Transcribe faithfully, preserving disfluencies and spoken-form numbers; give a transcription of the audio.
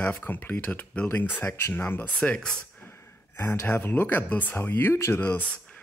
Have completed building section number six. And have a look at this, how huge it is.